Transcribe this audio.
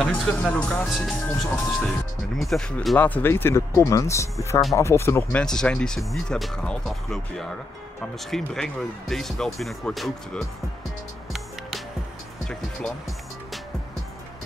Nu terug naar locatie om ze af te steken. Je moet even laten weten in de comments. Ik vraag me af of er nog mensen zijn die ze niet hebben gehaald de afgelopen jaren. Maar misschien brengen we deze wel binnenkort ook terug. Check die vlam.